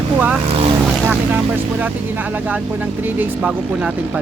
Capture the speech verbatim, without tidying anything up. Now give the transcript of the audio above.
Po ah, ang lucky numbers po natin inaalagaan po ng three days bago po natin.